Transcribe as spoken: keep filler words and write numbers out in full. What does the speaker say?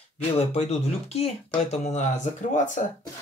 Белые пойдут в любки, поэтому надо закрываться.